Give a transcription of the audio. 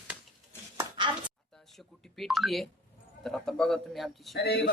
आता शेकोटी पेटली आहे, तर आता बघा तुम्ही आमची शेकोटी.